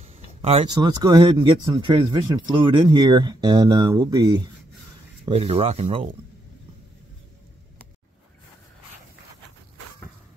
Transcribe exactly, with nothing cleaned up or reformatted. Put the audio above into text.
All right, so let's go ahead and get some transmission fluid in here, and uh, we'll be ready to rock and roll.